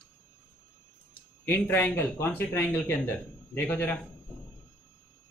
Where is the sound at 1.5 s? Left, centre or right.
Left.